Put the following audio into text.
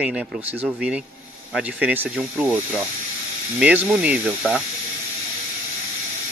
Né, para vocês ouvirem a diferença de um pro outro, ó. Mesmo nível, tá?